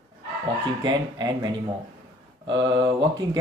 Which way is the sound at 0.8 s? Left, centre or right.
Centre.